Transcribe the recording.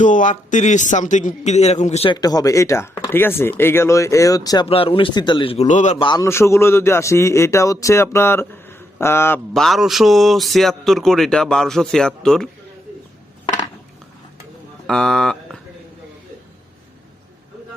38 something এরকম কিছু একটা হবে এটা, ঠিক আছে। এই গেল, এই হচ্ছে আপনার 1943গুলো। এবার 5200গুলো যদি আসি, এটা হচ্ছে আপনার 1276 কোড, এটা 1276।